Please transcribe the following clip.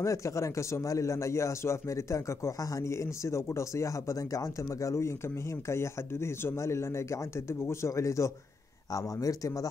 Meedka qaranka Somaliland ayaa ah soo afmeeritaanka kooxahan iyo in sida ugu dhaqsiyaha badan gacanta magaalooyinka muhiimka iyo xaduudihii Somaliland ay gacanta dib ugu soo celido amaamiirtii madax.